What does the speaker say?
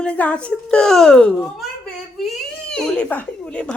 আছে তো। আমার বেবি। ওলে ভাই, ওলে।